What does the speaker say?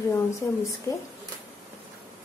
Crayon से हम इसके।